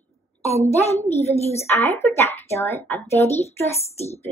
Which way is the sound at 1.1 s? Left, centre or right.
Centre.